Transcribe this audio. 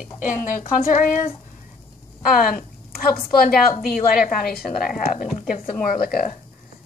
In the contour areas, helps blend out the lighter foundation that I have and gives it more of like a